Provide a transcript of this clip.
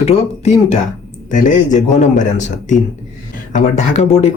Isotope 3টা। তাহলে যে গ নাম্বার অ্যান্সার 3। আবার ঢাকা বোর্ডে।